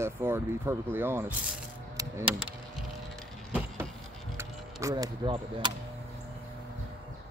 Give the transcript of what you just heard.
That far, to be perfectly honest, and we're gonna have to drop it down.